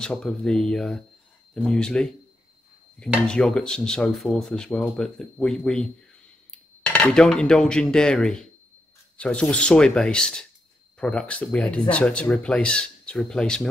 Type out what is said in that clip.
Top of the muesli. You can use yogurts and so forth as well, but we don't indulge in dairy, so it's all soy-based products that we add in to replace milk.